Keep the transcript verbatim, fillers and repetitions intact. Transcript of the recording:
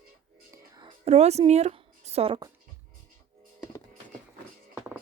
Розмір сорок.